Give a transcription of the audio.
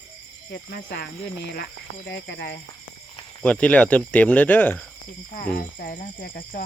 เฮ็ดมาสร้างอยู่นี่ละผู้ใดก็ได้ งวดที่แล้วเต็มๆเลยเด้อ สินค้าอาศัยลางเทื่อก็ซอ